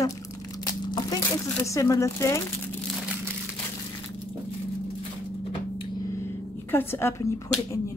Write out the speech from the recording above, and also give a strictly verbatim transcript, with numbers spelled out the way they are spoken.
I think this is a similar thing. You cut it up and you put it in your